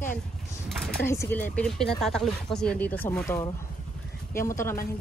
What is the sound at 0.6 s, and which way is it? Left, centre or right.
Speech, centre.